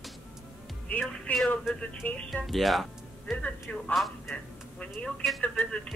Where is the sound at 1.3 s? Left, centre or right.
Left.